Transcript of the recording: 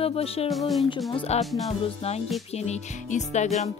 Başarılı oyuncumuz Alp Navruz'dan yepyeni Instagram.